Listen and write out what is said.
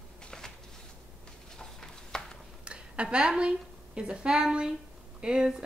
A family is a family is